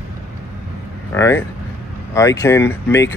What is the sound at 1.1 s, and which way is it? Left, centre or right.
Speech, centre.